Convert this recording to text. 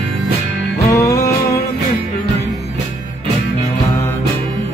Full of mystery, but now I know.